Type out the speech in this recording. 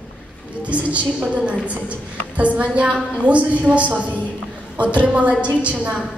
2011 та звання Музи філософії отримала дівчина.